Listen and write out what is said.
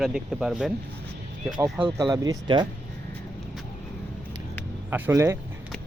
দেখতে পারবেন যে অফালকালা ব্রিজটা আসলে।